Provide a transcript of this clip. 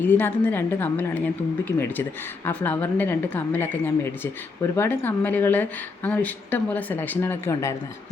ഇതിനകത്തുനിന്ന് രണ്ട് കമ്മലാണ് ഞാൻ തുമ്പിക്ക് മേടിച്ചത്. ആ ഫ്ലവറിന്റെ രണ്ട് കമ്മലൊക്കെ ഞാൻ മേടിച്ച്. ഒരുപാട് കമ്മലുകൾ അങ്ങനെ ഇഷ്ടം പോലെ സെലക്ഷനുകളൊക്കെ ഉണ്ടായിരുന്നു.